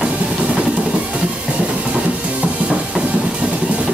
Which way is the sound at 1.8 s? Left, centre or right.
Right.